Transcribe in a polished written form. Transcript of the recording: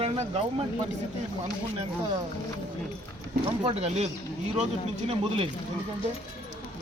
Government పరిస్థితి అనుకున్నంత కంఫర్ట్గా లేదు. ఈ రోజు నుంచినే మొదలైంది. ఎందుకంటే.